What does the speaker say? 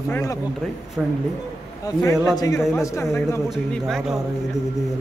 நல்லா ஃப்ரெண்ட்லி. இங்கே எல்லாத்தையும் கையில் எடுத்து வச்சுக்கிங்க, ஆதார் இது இது.